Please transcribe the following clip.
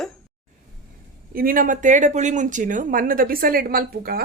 ಇನಿ ನಮ್ಮ ತೇಡೆ ಪುಳಿ ಮುಂಚಿನ ಮನ್ನದ ಬಿಸಲೆಡ್ ಮಲ್ಪುಗ.